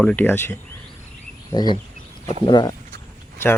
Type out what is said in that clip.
Quality আছে। দেখেন আপনারা।